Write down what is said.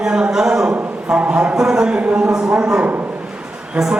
ಕರೆದು ತಮ್ಮ ಹತ್ತಿರದಲ್ಲಿ ಕುಂಡ್ರಿಸಿಕೊಂಡು ಹೆಸರು.